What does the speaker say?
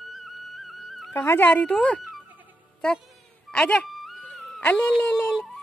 कहाँ जा रही तू? चल आजा, अले ले ले ले।